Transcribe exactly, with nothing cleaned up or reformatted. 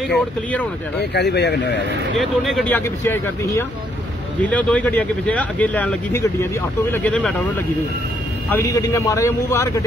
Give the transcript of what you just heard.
Road clear होना चाहिदा। एह् कैह्दी वजह कन्नै होया? एह् दोनें गड्डियां अग्गें पिच्छे आई करदी हियां। जिसलै ओह् दोऐ गड्डियां अग्गें पिच्छे, अग्गें लैन लग्गी दी गड्डियां दी, आटो बी लग्गे दे, मैटाडोर लग्गी दी। अगली गड्डी ने मारा मूंह बाहर।